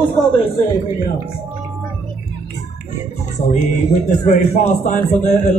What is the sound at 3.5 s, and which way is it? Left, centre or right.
Speech, left.